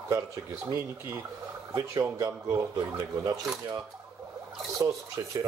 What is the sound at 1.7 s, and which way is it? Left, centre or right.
Speech, right.